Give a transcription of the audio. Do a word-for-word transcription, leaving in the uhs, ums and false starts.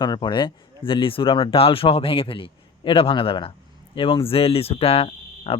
করার পরে যে লিচুর আমরা ডাল সহ ভেঙে ফেলি, এটা ভাঙা যাবে না। এবং যে লিচুটা।